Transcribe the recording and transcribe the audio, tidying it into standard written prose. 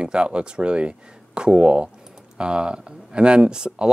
That looks really cool. And then a